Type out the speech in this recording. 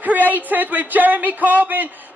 Created with Jeremy Corbyn.